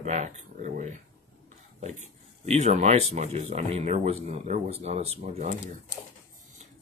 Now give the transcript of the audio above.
Back right away. Like, these are my smudges. I mean, there was not a smudge on here.